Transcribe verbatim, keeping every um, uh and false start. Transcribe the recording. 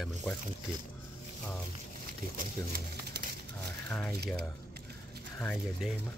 Mình quay không kịp. Uh, thì khoảng chừng uh, hai giờ hai giờ đêm á.